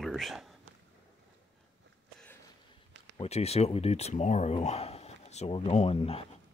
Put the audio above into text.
Wait till you see what we do tomorrow. So we're going.